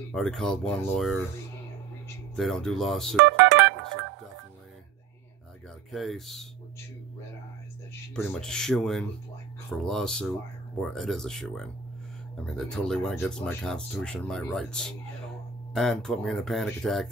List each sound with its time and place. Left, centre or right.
0.1 s speech: centre
2.3 s speech: centre
5.9 s speech: centre
8.1 s speech: centre